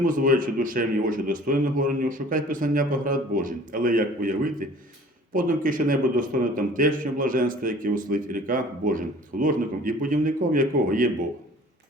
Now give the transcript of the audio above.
Зводячи душевні очі достойного горню, шукай пізнання по град Божий, але як уявити подумки що-небудь достойне тамтешнього блаженства, яке оселить ріка Божим, художником і будівником якого є Бог.